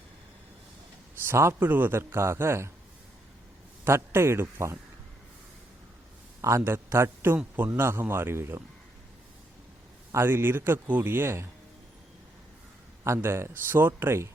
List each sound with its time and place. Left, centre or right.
1.2 s a man's voice: right
3.8 s a man's voice: right
6.4 s a man's voice: right
10.1 s speech: right
13.1 s speech: right